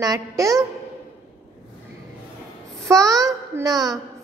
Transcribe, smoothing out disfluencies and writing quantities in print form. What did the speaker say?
Nut. F N.